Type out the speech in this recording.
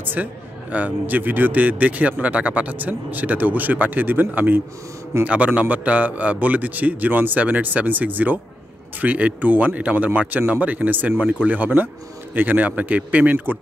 আছে, যে ভিডিওতে দেখে আপনারা টাকা পাঠাচ্ছেন সেটাতে অবশ্যই পাঠিয়ে দিবেন। আমি আবারও নাম্বারটা বলে দিচ্ছি, 01787603821। এটা আমাদের মার্চেন্ট নাম্বার। এখানে সেন্ড মানি করলে হবে না, এখানে আপনাকে পেমেন্ট করতে।